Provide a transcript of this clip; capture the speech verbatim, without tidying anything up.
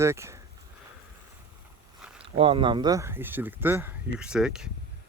O anlamda işçilik de yüksek.